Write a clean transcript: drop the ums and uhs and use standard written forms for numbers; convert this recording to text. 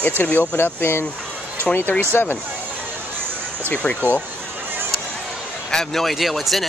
It's going to be opened up in 2037. That's going to be pretty cool. I have no idea what's in it.